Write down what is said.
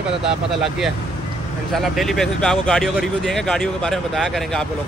पता था, पता लग गया। इंशाल्लाह डेली बेसिस पे आपको गाड़ियों का रिव्यू देंगे, गाड़ियों के बारे में बताया करेंगे आपको लोग।